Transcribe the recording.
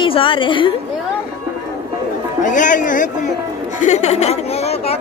सारे। अरे यहीं।